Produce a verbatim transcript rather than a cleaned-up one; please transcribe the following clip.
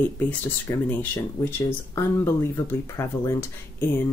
Weight-based discrimination, which is unbelievably prevalent in